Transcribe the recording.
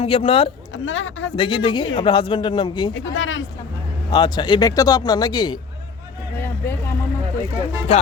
কি আপনার? দেখি দেখি, আপনার হাজবেন্ডের নাম কি? একটু দাঁড়ান। আচ্ছা, এই ব্যাগটা তো আপনার নাকি? ব্যাগ আমার না তো এটা।